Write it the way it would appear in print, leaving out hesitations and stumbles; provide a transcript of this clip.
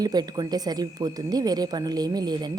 పెట్టుకుంటే సరిపోతుంది, వేరే పనులు ఏమీ లేదండి.